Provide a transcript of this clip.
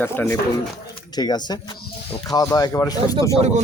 একটা নিপুল ঠিক আছে, খাওয়া দাওয়া একেবারে সুস্থ সবল।